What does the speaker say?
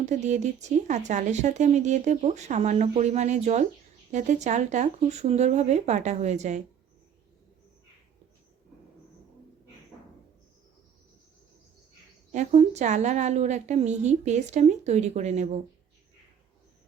মধ্যে দিয়ে দিচ্ছি। আর চালের সাথে আমি দিয়ে দেব সামান্য পরিমাণে জল, যাতে চালটা খুব সুন্দরভাবে বাটা হয়ে যায়। এখন চাল আর আলুর একটা মিহি পেস্ট আমি তৈরি করে নেব।